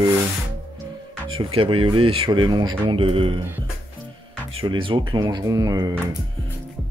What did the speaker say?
Sur le cabriolet et sur les longerons sur les autres longerons.